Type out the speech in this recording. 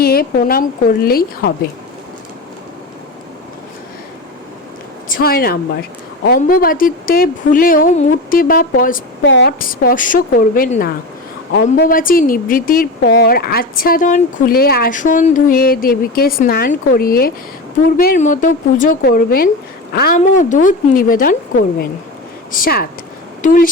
প্রণাম করলেই হবে। 6 নাম্বার, অম্বুবাচীতে ভুলেও মূর্তি বা পট স্পর্শ করবেন না। অম্বুবাচী নিবৃত্তির পর আচ্ছাদন খুলে আসন ধুয়ে দেবীকে স্নান করিয়ে পূর্বের মতো পুজো করবেন, আম ও দুধ নিবেদন করবেন। 7, তুলসী।